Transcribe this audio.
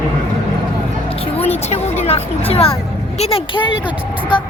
기분이 최고긴 하지만 여기는 K리그 2가.